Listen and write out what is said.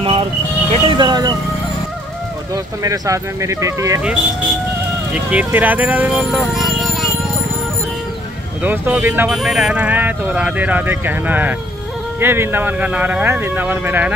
और बेटे इधर आ जाओ। और दोस्तों मेरे साथ में मेरी बेटी है ये कीर्ति, राधे राधे बोल दो। तो दोस्तों वृंदावन में रहना है तो राधे राधे कहना है, ये वृंदावन का नारा है, वृंदावन में रहना।